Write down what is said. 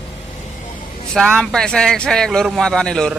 Sampai sayek-sayek, lur, muatane, lur.